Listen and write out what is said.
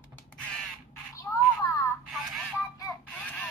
今日は8月。